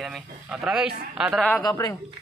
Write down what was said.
Nami. Ah, tara guys. Ah, tara ka pre.